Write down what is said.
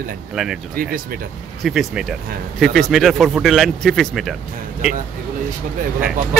লাইনের জন্য। 3 piece meter. 3 piece meter. হ্যাঁ, 3 piece meter, 4 ফুটের line, 3 piece metre. হ্যাঁ, যারা এগুলো ইউজ করবে এগুলো।